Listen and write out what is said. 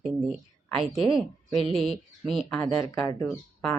అయితే వెళ్ళి మీ Aadhaar card, pan.